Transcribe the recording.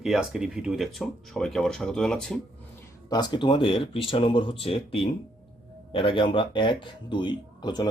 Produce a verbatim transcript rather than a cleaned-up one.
এই আজকের এই ভিডিও দেখছো, সবাইকে আবার স্বাগত জানাচ্ছি। তো আজকে তোমাদের পৃষ্ঠা নম্বর হচ্ছে তিন। এর আগে আমরা এক, দুই আলোচনা।